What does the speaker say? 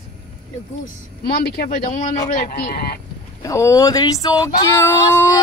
The goose. Mom, be careful. Don't run over their feet. Oh, they're so cute.